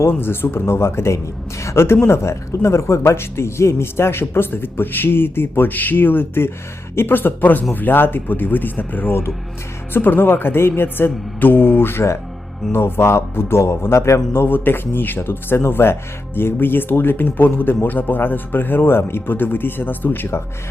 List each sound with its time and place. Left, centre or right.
0.1 s a man's voice: left
3.0 s speech: left
13.6 s a man's voice: left
14.4 s speech: left